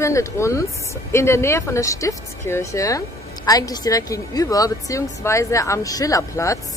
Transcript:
Findet uns in der Nähe von der Stiftskirche, eigentlich direkt gegenüber, beziehungsweise am Schillerplatz.